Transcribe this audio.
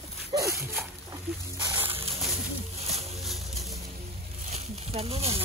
Saludos.